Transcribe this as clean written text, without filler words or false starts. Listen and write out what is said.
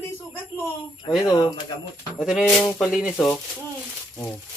Yung sugat mo. Oh, ito. Magamot. Ito na yung palinis, oh. Oh.